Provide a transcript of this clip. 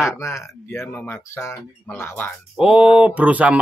Karena dia memaksa melawan. Oh, berusaha.